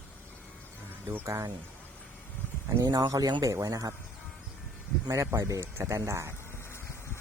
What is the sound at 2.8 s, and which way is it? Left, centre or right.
Speech, right.